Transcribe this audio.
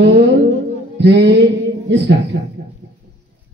2, 3, start.